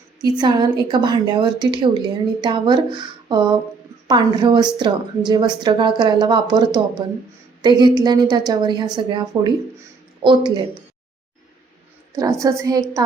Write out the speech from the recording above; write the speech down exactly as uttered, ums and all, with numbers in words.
ती चाळण एका भांड्यावरती ठेवली आणि त्यावर पांढरं वस्त्र जे वस्त्रगाळ करायला वापरतो आपण ते घेतलं आणि त्याच्यावर ह्या सगळ्या फोडी ओतलेत. तर असंच हे एक.